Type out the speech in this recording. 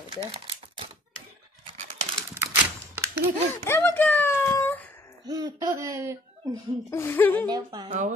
Ewa.